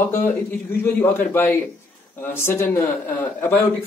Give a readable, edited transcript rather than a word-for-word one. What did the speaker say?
It usually occurred by certain abiotic.